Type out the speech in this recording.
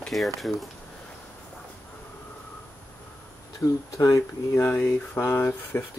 KR2. Tube type EIA 550.